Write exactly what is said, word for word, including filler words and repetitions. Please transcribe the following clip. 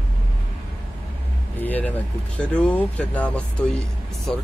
Jedeme kupředu, před náma stojí.